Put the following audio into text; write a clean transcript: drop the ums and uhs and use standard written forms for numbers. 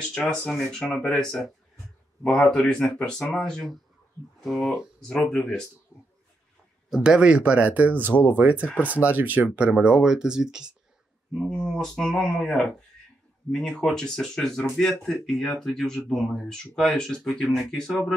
З часом, якщо набереться багато різних персонажів, то зроблю виставку. Де ви їх берете? З голови цих персонажів чи перемальовуєте звідкись? Ну, в основному як? Мені хочеться щось зробити, і я тоді вже думаю, шукаю щось потім, якийсь образ.